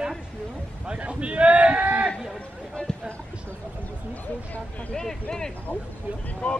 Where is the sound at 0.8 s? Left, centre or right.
Right.